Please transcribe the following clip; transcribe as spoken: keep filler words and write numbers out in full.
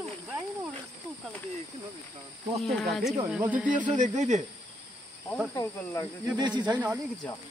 कस्तो उकालो, त्यही त भनेको, म त्यो तेर्सो देख्दै थिएँ। यो बेसी छैन, अलिकति छ।